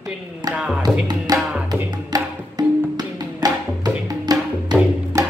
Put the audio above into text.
धिन्ना धिन्ना धिन्ना धिन्ना धिन्ना।